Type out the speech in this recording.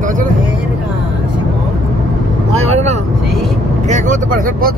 Verga, Simón. Ay, bueno. Sí. ¿Qué? ¿Cómo te pareció el podcast?